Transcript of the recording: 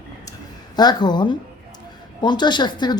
এখন 50 এক্স থেকে।